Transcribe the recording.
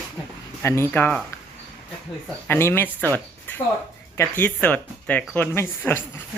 อันนี้ก็ กระเทยสด อันนี้ไม่สด สด กะทิสด แต่คนไม่สด